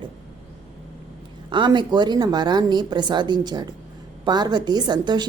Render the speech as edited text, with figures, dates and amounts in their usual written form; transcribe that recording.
ఆమె కోరిన వరాన్ని ప్రసాదించాడు. పార్వతి సంతోషించింది.